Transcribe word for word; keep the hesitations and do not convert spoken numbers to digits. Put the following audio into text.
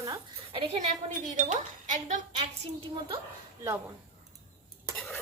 না। আর এখানে এখনই দিয়ে দেবো একদম এক চিমটি মতো লবণ।